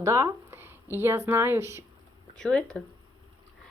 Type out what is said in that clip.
І я знаю, що. Чуєте?